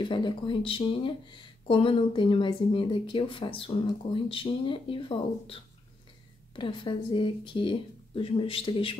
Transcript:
Vale a correntinha. Como eu não tenho mais emenda aqui, eu faço uma correntinha e volto pra fazer aqui os meus 3